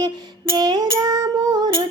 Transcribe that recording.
ವೇದಮೂರುತಿ.